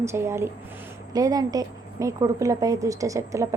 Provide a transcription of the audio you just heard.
చేయాలి. లేదంటే మీ కొడుకులపై దుష్టశక్తుల.